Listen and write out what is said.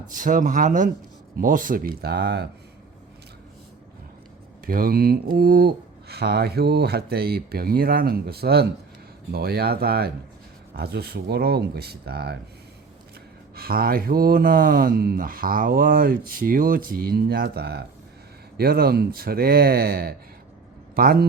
첨하는 모습이다. 병우하휴 할 때 이 병이라는 것은 노야다. 아주 수고로운 것이다. 하휴는 하월 치유지인야다. 여름철에 반.